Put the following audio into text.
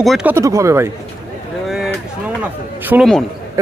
Wait কতটুকু হবে ভাই? 16 মণ আছে। 16 মণ।